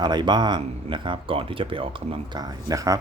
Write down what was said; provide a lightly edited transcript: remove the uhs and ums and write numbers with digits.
อะไรบ้างนะครับ ก่อนที่จะไปออกกำลังกายนะครับ